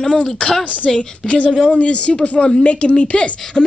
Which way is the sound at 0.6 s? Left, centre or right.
Left.